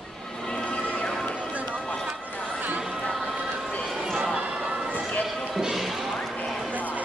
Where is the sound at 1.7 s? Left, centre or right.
Left.